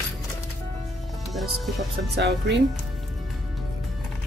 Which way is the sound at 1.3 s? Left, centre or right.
Centre.